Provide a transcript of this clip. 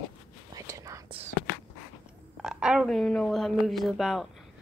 I did not. I don't even know what that movie's about.